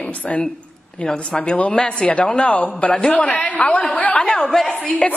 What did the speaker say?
And, you know, this might be a little messy, I don't know, but I do want to, I know, but it's